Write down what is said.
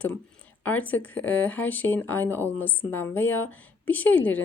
Artık her şeyin aynı olmasından veya bir şeylerin